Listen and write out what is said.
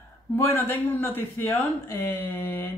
Bueno, tengo una notición.